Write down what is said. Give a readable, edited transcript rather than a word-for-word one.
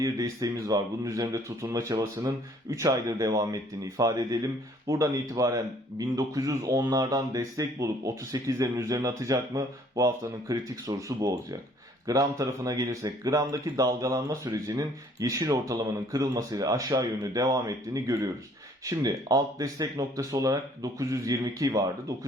Bir desteğimiz var. Bunun üzerinde tutunma çabasının 3 aydır devam ettiğini ifade edelim. Buradan itibaren 1910'lardan destek bulup 38'lerin üzerine atacak mı? Bu haftanın kritik sorusu bu olacak. Gram tarafına gelirsek gramdaki dalgalanma sürecinin yeşil ortalamanın kırılmasıyla aşağı yönlü devam ettiğini görüyoruz. Şimdi alt destek noktası olarak 922 vardı.